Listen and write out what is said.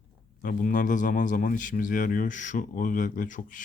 Bunlar da zaman zaman işimize yarıyor. Şu özellikle çok.